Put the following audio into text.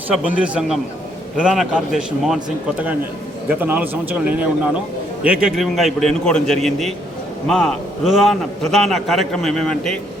రాష్ట్ర బొందిరి సంఘం ప్రధాన కార్యదర్శి మోహన్ సింగ్ కొత్తగా గత 4 సంవత్సరాలు నేనే ఉన్నాను. ఏకగ్రీవంగా ఇప్పుడు ఎన్నుకోవడం జరిగింది. మా ప్రధాన కార్యక్రమం ఏమంటే,